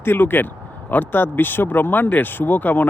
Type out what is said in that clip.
লোকের অর্থাৎ বিশ্ব ব্রহ্মাণ্ডের শুভকামনা।